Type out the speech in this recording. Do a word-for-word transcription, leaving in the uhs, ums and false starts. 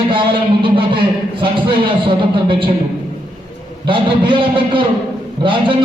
కావాలని ముందుకు పోతే సక్సెస్ అయ్యే స్వతంత్రం తెచ్చిండు. డాక్టర్ బిఆర్ అంబేద్కర్ రాజ్యాంగ.